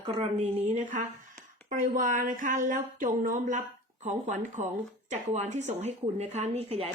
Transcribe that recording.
กรณีนี้นะคะ ปล่อยวางนะคะแล้วจงน้อมรับของขวัญของจักรวาลที่ส่งให้คุณนะคะ นี่ขยาย